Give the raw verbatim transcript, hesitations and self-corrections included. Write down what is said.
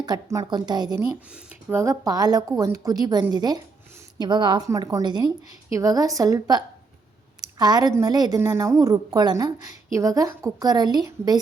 Cut ಮಾಡ್ಕೊತಾ ಇದ್ದೀನಿ. ಇವಾಗ ಪಾಲಕ್ಕು ಒಂದು ಕುದಿ ಬಂದಿದೆ, ಇವಾಗ ಆಫ್ ಮಾಡ್ಕೊಂಡಿದ್ದೀನಿ. ಇವಾಗ ಸ್ವಲ್ಪ ಆರಿದ್ಮೇಲೆ ಇದನ್ನು ನಾವು ರುಬ್ಕೊಳ್ಳೋಣ. ಇವಾಗ ಕುಕ್ಕರಲ್ಲಿ ಬೇಯಿಸಿ.